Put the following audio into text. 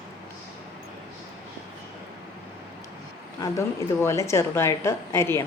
അതും ഇതുപോലെ ചെറുതായിട്ട് അരിയണം.